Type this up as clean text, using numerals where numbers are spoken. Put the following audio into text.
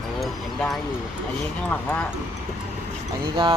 เออยังได้อยู่ อันนี้ข้างหลังก็ อันนี้ก็